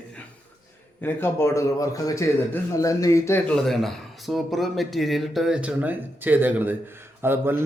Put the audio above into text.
ഇങ്ങനെ കബോർഡുകൾ വർക്കൊക്കെ ചെയ്തിട്ട് നല്ല നീറ്റായിട്ടുള്ളത് കണ്ട സൂപ്പർ മെറ്റീരിയൽ ഇട്ട് വെച്ചിട്ടാണ് ചെയ്തേക്കുന്നത്. അതുപോലെ.